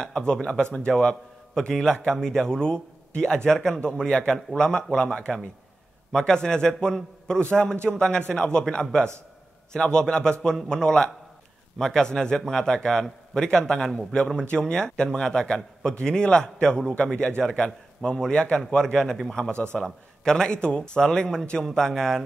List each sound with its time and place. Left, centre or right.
0.0 s a man's voice: centre
18.9 s a man's voice: centre
19.5 s a man's voice: left
19.8 s a man's voice: centre